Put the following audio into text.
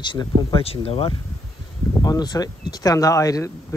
İçinde, pompa içinde var. Ondan sonra iki tane daha ayrı.